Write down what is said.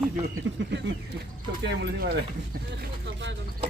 ตกใจหมดเลยนี่ว่าเลย เข้าบ้านกัน